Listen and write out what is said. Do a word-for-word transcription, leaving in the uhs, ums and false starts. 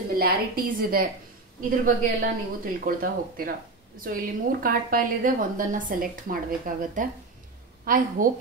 Similarities ಇದೆ, ಇದ್ರ ಬಗ್ಗೆ ಎಲ್ಲ ನೀವು ತಿಳ್ಕೊಳ್ತಾ ಹೋಗ್ತೀರಾ. ಸೊ ಇಲ್ಲಿ ಮೂರು ಕಾರ್ಡ್ ಪೈಲ್ ಇದೆ, ಒಂದನ್ನು ಸೆಲೆಕ್ಟ್ ಮಾಡಬೇಕಾಗತ್ತೆ. I hope.